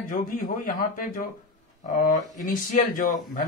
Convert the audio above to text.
जो भी हो, यहाँ पे जो इनिशियल जो।